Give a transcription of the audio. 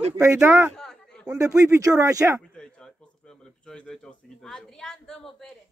Păi da, unde pui piciorul așa? Uite aici, poți să pui ambele picioare și de aici o să ghidez eu. Adrian, dă-mi o bere.